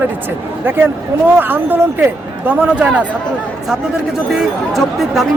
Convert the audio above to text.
দিচ্ছে। দেখেন, কোনো আন্দোলনকে দমানো যায় না। ছাত্রদেরকে যদি যৌক্তিক দাবি।